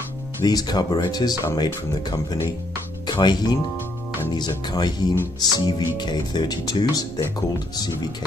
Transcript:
These carburetors are made from the company Keihin, and these are Keihin CVK32s. They're called CVK